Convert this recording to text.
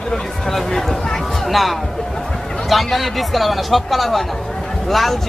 না, জামদানি ডিসকালার হয় না, সব কালার হয় না। লাল।